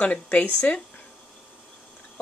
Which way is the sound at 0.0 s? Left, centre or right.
Left.